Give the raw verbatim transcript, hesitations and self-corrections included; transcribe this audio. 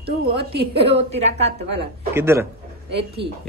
तू होती होती रखा वाला। किधर? एथी।